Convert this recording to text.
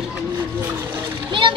Mira.